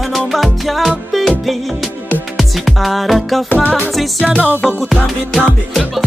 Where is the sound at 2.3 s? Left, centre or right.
Centre.